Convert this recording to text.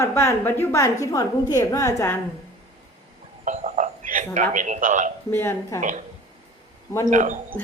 ดบ้านบัดอยู่บ้านคิดฮอดกรุงเทพเนาะอาจารย์ สลับ ก็เป็นสลับ แม่นค่ะ มนุษย์